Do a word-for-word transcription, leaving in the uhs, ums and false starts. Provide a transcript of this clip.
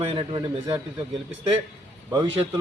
అయినటువంటి మెజార్టీతో గెలిపిస్తే భవిష్యత్తులో.